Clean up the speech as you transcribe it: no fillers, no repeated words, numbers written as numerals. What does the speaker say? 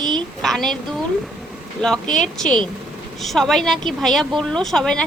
কানের দুল, লকেট, চেইন। সবাই নাকি, ভাইয়া বললো সবাই নাকি।